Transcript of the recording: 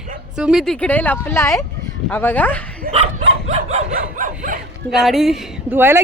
सुमी तिकडे लपलाय. हा बघा, गाडी धुवायला.